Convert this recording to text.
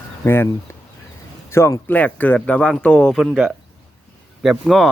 แม่น ช่วงแรกเกิดระหว่างโตเพิ่นจะแบบงอ